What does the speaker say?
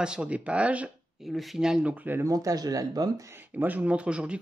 Des pages et le final, donc le montage de l'album. Et moi, je vous le montre aujourd'hui.